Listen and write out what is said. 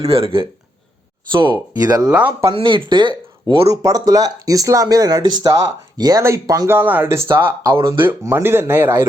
கேள்வியாக இருக்குது. ஸோ இதெல்லாம் பண்ணிட்டு ஒரு படத்தில் இஸ்லாமியரை நடிச்சிட்டா, ஏழை பங்காலாம் நடிச்சிட்டா அவர் வந்து மனித நேயர் ஆயிடுவார்.